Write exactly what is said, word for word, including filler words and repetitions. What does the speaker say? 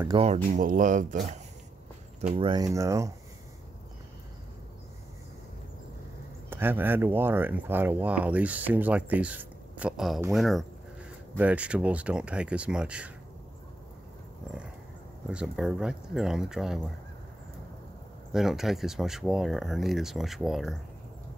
My garden will love the, the rain though. I haven't had to water it in quite a while. These seems like these uh, winter vegetables don't take as much. Uh, there's a bird right there on the driveway. They don't take as much water or need as much water.